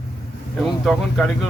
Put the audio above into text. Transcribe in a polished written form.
এবং তখন কারিগর।